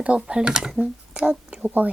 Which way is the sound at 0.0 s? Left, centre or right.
Right.